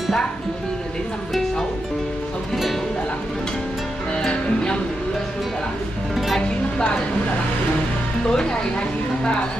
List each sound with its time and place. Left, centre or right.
2.5 s music: centre
8.3 s a woman's voice: centre